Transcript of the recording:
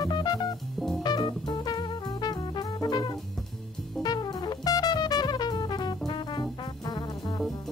(no speech)